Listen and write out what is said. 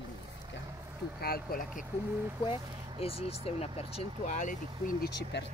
Significa? Tu calcola che comunque esiste una percentuale di 15%